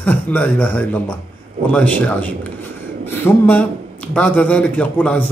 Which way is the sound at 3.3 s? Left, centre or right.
Centre.